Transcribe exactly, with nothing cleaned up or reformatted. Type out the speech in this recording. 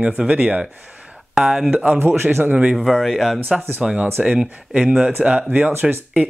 Of the video. And unfortunately, it's not gonna be a very um, satisfying answer in, in that uh, the answer is it